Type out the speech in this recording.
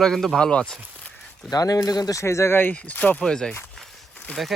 কিন্তু ভালো আছে। তো ডাউনি মিলডিউ কিন্তু সেই জায়গায় স্টপ হয়ে যায়। তো দেখেন।